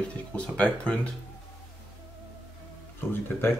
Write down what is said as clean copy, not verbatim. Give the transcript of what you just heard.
Richtig großer Backprint. So sieht der Back.